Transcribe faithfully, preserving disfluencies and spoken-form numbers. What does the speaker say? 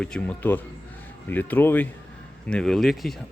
Потім мотор літровий, невеликий.